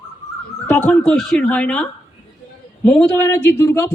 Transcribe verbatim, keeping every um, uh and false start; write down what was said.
তখন কোশ্চেন হয় না। মমতা ব্যানার্জি দুর্গা।